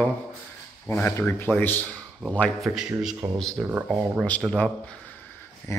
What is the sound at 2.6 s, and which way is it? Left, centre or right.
Speech, centre.